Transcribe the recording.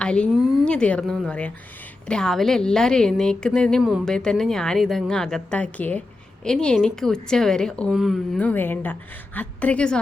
അലിഞ്ഞു തീർന്നു എന്ന് പറയാം. രാവിലെ എല്ലാവരും എഴുന്നേൽക്കുന്നതിന് മുമ്പേ തന്നെ ഞാനിതങ്ങ് അകത്താക്കിയേ. ഇനി എനിക്ക് ഉച്ച വരെ ഒന്നും വേണ്ട, അത്രയ്ക്ക്.